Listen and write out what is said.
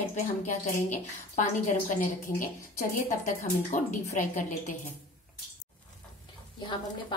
पे हम क्या करेंगे, पानी गर्म करने रखेंगे। चलिए तब तक हम इनको डीप फ्राई कर लेते हैं। यहाँ पर हमने